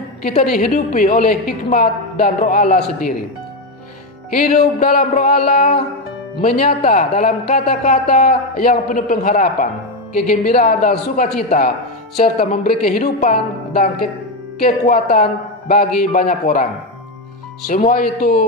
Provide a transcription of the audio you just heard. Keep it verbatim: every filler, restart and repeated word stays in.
Kita dihidupi oleh hikmat dan Roh Allah sendiri. Hidup dalam Roh Allah menyata dalam kata-kata yang penuh pengharapan, kegembiraan dan sukacita, serta memberi kehidupan dan ke- kekuatan bagi banyak orang. Semua itu.